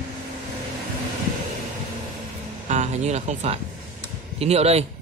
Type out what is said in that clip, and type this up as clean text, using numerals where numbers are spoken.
À, hình như là không phải. Tín hiệu đây.